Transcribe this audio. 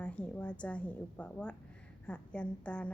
Vācāhi upavhayantā